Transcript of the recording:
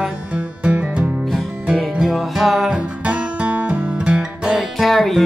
In your heart, let it carry you.